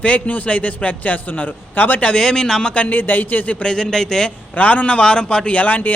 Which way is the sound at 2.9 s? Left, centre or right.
Left.